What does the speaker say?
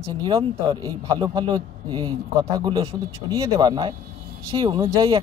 যে নিরন্তর এই ভালো ভালো এই কথাগুলো শুধু ছড়িয়ে দেওয়া নয়, সেই অনুযায়ী।